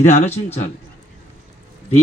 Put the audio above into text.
ఇది ఆలోచించాలి.